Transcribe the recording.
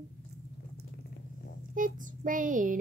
It's raining.